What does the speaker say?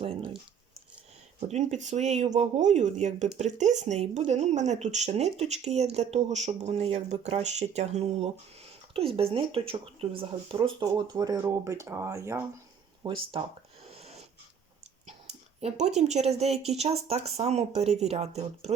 От він під своєю вагою якби притисне і буде, ну, в мене тут ще ниточки є для того, щоб вони якби краще тягнуло. Хтось без ниточок, хтось взагалі просто отвори робить, а я ось так. І потім через деякий час так само перевіряти. От.